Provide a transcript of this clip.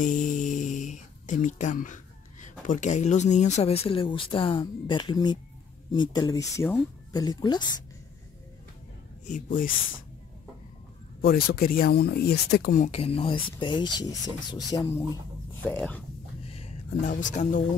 De mi cama. Porque ahí los niños a veces les gusta ver mi televisión, películas. Y pues por eso quería uno. Y este como que no es beige y se ensucia muy feo. Andaba buscando uno.